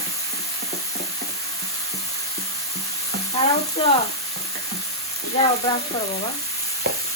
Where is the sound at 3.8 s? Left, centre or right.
Left.